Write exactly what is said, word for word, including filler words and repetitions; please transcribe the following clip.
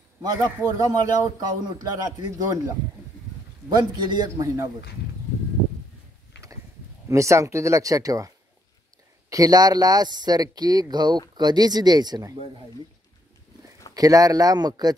माझा पोरगा माझ्यावर काऊन उठला रात्री दोनला, बंद केली एक महिनाभर. मी सांगतो ते लक्षात ठेवा, खिलारला सरकी गहू कधीच द्यायचं नाही. बरं आहे. खिलारला मक.